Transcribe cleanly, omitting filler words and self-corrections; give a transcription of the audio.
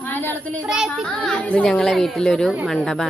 ഇത് ഞങ്ങളെ വീട്ടിലൊരു മണ്ഡപമാണ്.